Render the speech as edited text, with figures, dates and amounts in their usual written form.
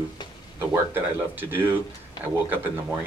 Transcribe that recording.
The work that I love to do. I woke up in the morning.